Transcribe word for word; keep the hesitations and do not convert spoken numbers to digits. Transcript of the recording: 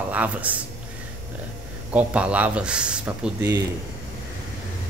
Palavras, né? Qual palavras para poder.